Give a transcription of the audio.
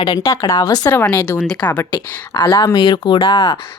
అంటే అక్కడ అవసరం అనేది ఉంది కాబట్టి. అలా మీరు కూడా.